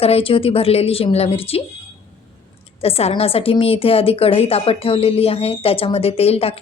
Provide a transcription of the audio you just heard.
करायची होती भरलेली शिमला मिरची. तर सारणासाठी मी इथे आधी कढई तापत ठेवलेली आहे, त्याच्यामध्ये तेल टाकलं.